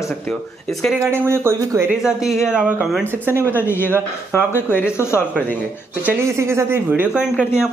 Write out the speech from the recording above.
सकते हो। इसके रिगार्डिंग मुझे कोई भी क्वेरीज आती है तो आप कमेंट सेक्शन में बता दीजिएगा, हम आपके क्वेरीज को सॉल्व कर देंगे। तो चलिए इसी के साथ इस वीडियो को एंड करते हैं।